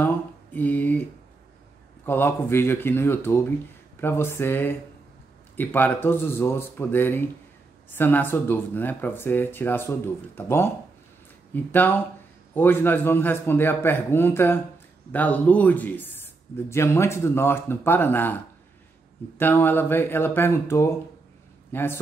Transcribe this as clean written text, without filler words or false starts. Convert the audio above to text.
E coloco o vídeo aqui no YouTube para você e para todos os outros poderem sanar sua dúvida, né? Para você tirar a sua dúvida, tá bom? Então, hoje nós vamos responder a pergunta da Lourdes, do Diamante do Norte, no Paraná. Então, ela perguntou, né,